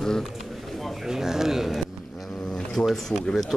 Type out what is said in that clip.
Tuo è fugre.